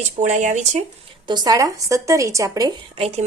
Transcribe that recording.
Inch પહોળાઈ આવી છે, તો 17.5 ઇંચ આપણે અહીંથી.